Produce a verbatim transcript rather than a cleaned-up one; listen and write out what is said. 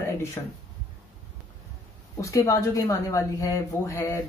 Addition. उसके बाद जो गेम आने वाली है वो है।